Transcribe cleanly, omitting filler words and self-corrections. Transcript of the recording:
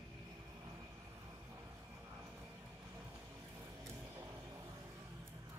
(no speech)